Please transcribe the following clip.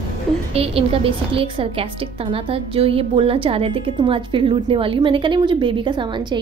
ये इनका बेसिकली एक सरकास्टिक ताना था जो ये बोलना चाह रहे थे कि तुम आज फिर लूटने वाली हो। मैंने कहा नहीं, मुझे बेबी का सामान चाहिए।